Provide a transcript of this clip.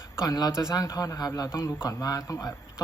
ก่อนเราจะสร้างท่อนะครับ เราต้องรู้ก่อนว่าต้อง